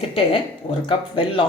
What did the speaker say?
1 cup வெல்லம்.